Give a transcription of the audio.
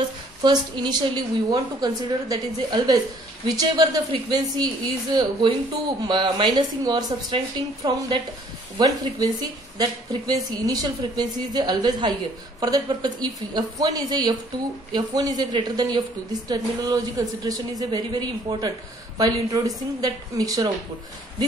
First, initially we want to consider that is always whichever the frequency is going to minusing or subtracting from that one frequency, that frequency, initial frequency is always higher. For that purpose, if F1 is a F2, F1 is a greater than F2, this terminology consideration is a very very important while introducing that mixture output. This